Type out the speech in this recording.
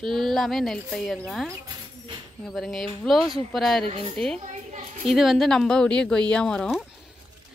ஃபுல்லாமே நெல் பயிர் தான். இங்கே பாருங்கள் எவ்வளோ சூப்பராக இருக்குன்ட்டு. இது வந்து நம்ம உடைய கொய்யா மரம்.